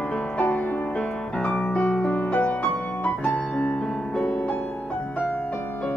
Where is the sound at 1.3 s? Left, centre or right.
Centre.